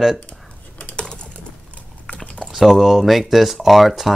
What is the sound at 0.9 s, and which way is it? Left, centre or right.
Typing, left.